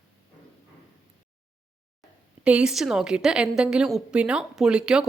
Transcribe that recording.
Taste നോക്കിയിട്ട് എന്തെങ്കിലും ഉപ്പിനോ പുളിക്കോ.